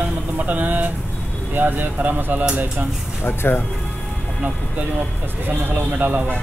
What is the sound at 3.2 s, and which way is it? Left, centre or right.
Speech, left.